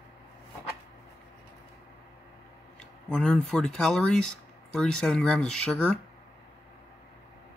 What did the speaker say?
140 calories, 37 grams of sugar.